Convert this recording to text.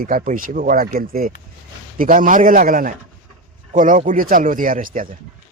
काय पैसे बी गोळा केले, ती काय मार्ग लागला नाही. कोलाकोली चालू होती या रस्त्याचं.